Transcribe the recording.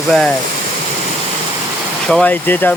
সবাই যে যার।